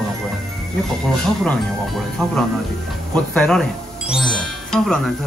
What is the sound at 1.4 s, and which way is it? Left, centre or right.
Speech, centre.